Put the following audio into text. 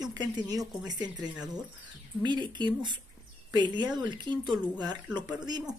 Que han tenido con este entrenador. Mire que hemos peleado el quinto lugar, lo perdimos.